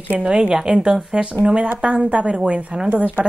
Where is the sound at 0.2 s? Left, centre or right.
Right.